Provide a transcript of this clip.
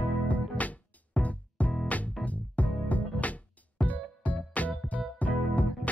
(no speech)